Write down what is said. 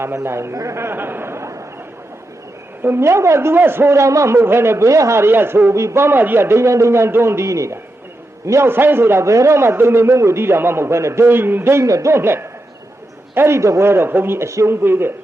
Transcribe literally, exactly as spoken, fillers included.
မနိုင်ဘူး။မြောက်က သူကဆိုတာမှမဟုတ်ဖဲနဲ့ ဘေးဟာတွေကဆိုပြီး ပန်းမကြီးက ဒိန်တန်ဒိန်တန်တွန်းတီးနေတာ။ မြောက်ဆိုင်ဆိုတာ ဘယ်တော့မှ သိမ်သိမ်မွေ့မွေ့တီးတာမှမဟုတ်ဖဲနဲ့ ဒိန်ဒိန်နဲ့တွန်းနဲ့။ အဲ့ဒီတပွဲတော့ ဘုန်းကြီးအရှုံးပေးခဲ့။